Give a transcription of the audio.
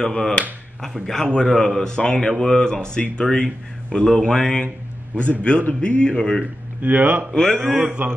Of I forgot what song that was on C3 with Lil Wayne. Was it Built to Be or? Yeah. Was it?